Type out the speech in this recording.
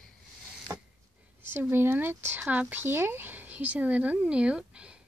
So right on the top here, here's a little note.